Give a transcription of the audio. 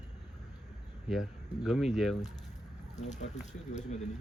યાર, ગમી જાય એવું.